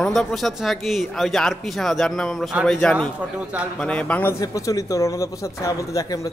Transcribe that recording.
রণদা প্রসাদ সাহা কি ওই যে আরপি সাহা, যার নাম আমরা সবাই জানি, মানে বাংলাদেশে প্রচলিত রণদা প্রসাদ সাহা বলতে যাকে আমরা